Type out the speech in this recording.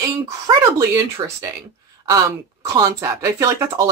Incredibly interesting concept. I feel like that's all